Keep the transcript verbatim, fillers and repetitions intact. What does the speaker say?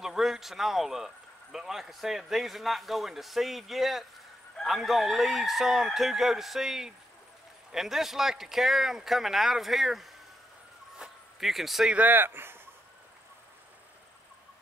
The roots and all up. But like I said, these are not going to seed yet. I'm gonna leave some to go to seed. And this lactucarium coming out of here, if you can see that,